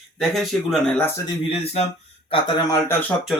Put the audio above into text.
দেখেন সেগুলো নাই। লাস্টের দিন ভিডিও দিছিলাম, কাতারের মালটাল সব চলে।